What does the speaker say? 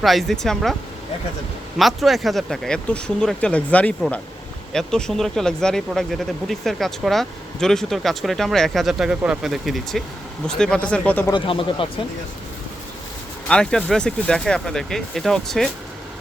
Price দিচ্ছি আমরা 1000 টাকা। মাত্র 1000 টাকা। এত সুন্দর একটা লাক্সারি প্রোডাক্ট, এত সুন্দর একটা লাক্সারি প্রোডাক্ট যেটাতে বুটিক্সের কাজ করা, জরি সুতোর কাজ করা, এটা আমরা 1000 টাকা করে আপনাদেরকে দিচ্ছি। বুঝতেই পারতেছেন কত বড় ধামাকা পাচ্ছেন। আরেকটা ড্রেস একটু দেখাই আপনাদেরকে, এটা হচ্ছে